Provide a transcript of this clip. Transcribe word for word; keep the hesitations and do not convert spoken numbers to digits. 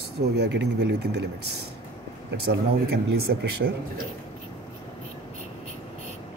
So we are getting well within the limits. That's all. Now we can release the pressure.